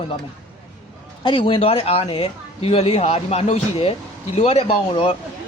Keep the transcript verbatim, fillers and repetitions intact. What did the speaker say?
ဝင်သွားမယ်အဲ့ဒီဝင်သွားတဲ့အားနဲ့ဒီ relay ဟာဒီမှာနှုတ်ရှိတယ်ဒီလိုအပ်တဲ့ပေါင်းကိုတော့။